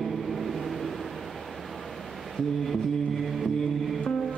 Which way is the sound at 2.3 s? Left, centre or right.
Centre.